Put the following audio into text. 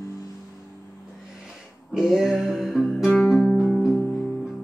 Yeah.